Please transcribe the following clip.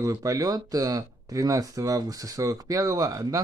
Полет 13 августа 41-го, однако.